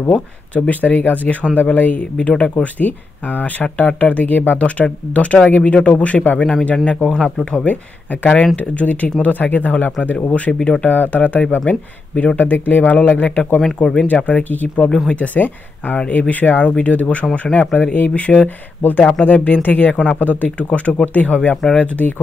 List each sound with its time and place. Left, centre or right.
0.7 s speech: left
7.1 s speech: centre
7.5 s speech: left
10.8 s speech: left
11.6 s speech: left
12.4 s speech: left